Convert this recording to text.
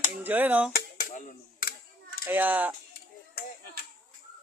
Enjoy, no? Kaya.